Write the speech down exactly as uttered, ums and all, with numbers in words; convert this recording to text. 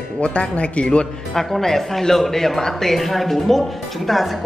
Cũng có tag Nike luôn. À, con này là size L, đây là mã T hai bốn mốt. Chúng ta sẽ có